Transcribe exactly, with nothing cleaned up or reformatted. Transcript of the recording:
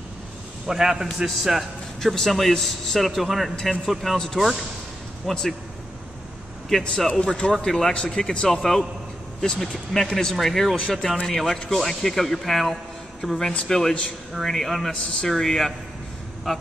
What happens, this uh, trip assembly is set up to a hundred and ten foot-pounds of torque. Once it gets uh, over torqued, it'll actually kick itself out. This me- mechanism right here will shut down any electrical and kick out your panel to prevent spillage or any unnecessary uh, uh,